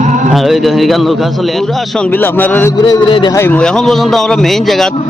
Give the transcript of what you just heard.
আর ওই দেখেন এখানে নৌকা চলে। পুরা শনবিল আপনারা ঘুরে ঘুরে দেখাইমু। এখন পর্যন্ত আমরা মেইন জায়গা।